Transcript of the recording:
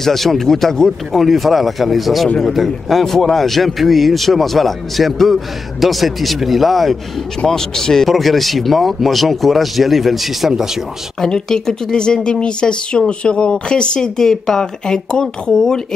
De goutte à goutte, on lui fera la canalisation de goutte à goutte. Un forage, un puits, une semence, voilà. C'est un peu dans cet esprit-là. Je pense que c'est progressivement, moi j'encourage d'y aller vers le système d'assurance. À noter que toutes les indemnisations seront précédées par un contrôle.